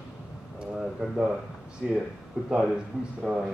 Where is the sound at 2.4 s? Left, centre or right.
Centre.